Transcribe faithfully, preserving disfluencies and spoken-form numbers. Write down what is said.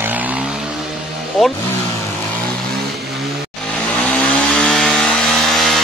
On.